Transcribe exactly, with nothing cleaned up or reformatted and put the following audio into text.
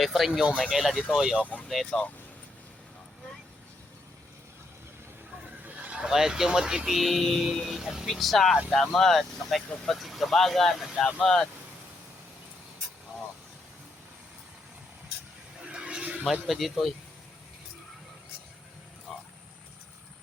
Boyfriend nyo, may kaila dito, yo, kompleto. No kayat yung mat iti at pizza, adamat. No kayat yung pansit Cabagan, adamat. Oh. Mahit pa dito eh. Oh.